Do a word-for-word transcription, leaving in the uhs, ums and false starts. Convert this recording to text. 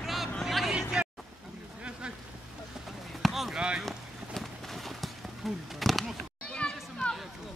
Graj.